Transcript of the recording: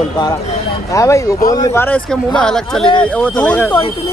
बोल पा रहा है भाई, वो बोल नहीं पा रहा, इसके मुंह में अलग चली गई वो चली गई। तो इतनी।